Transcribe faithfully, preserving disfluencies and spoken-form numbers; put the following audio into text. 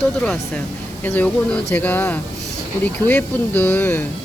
또 들어왔어요. 그래서 요거는 제가 우리 교회 분들.